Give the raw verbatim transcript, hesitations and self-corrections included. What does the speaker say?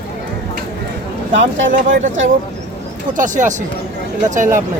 দাম চাইলে ভাই এটা চাইবো পঁচাশি আশি, এটা চাইলে লাভ নাই।